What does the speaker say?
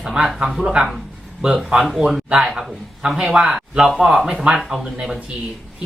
สามารถทำธุรกรรมเบิกถอนโอนได้ครับผมทำให้ว่าเราก็ไม่สามารถเอาเงินในบัญชีที่